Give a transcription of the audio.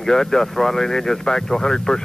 Good. Throttling engines back to 100%.